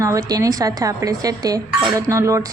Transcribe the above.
હવે તેની સાથે આપણે છે તે અડદનો લોટ.